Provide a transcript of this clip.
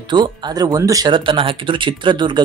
ಆದ್ರೆ ಒಂದು ಷರತ್ತನ್ನ ಹಾಕಿದ್ರು, ಚಿತ್ರದುರ್ಗ.